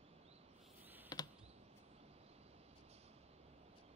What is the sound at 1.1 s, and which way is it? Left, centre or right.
Computer keyboard, centre.